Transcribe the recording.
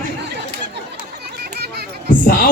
ಸಾವು.